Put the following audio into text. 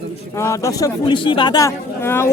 দর্শক, পুলিশি বাধা।